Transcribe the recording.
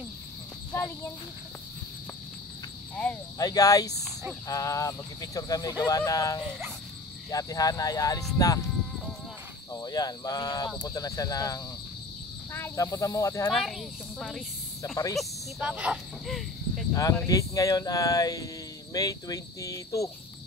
Galing yan dito. Hello. Hi guys! Magpi-picture kami gawa ng si Ate Hana ay aalis na. Oh, ayan, mapupunta na siya ng... Saan punta mo, Ate Hana? Paris. Paris. Sa Paris. Si Papa. Ang date ngayon ay May 22.